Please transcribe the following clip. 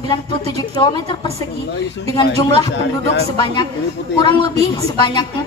97 km persegi dengan jumlah penduduk sebanyak kurang lebih sebanyak.